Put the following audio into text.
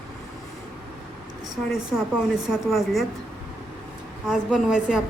6:30 6:45 वाजल्यात. आज बनवायचे.